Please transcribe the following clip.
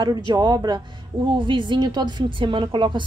Barulho de obra, o vizinho todo fim de semana coloca